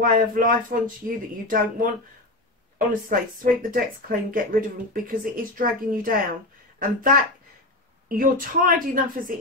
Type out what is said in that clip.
Way of life onto you that you don't want. Honestly, sweep the decks clean, get rid of them, because it is dragging you down. And that, you're tired enough as it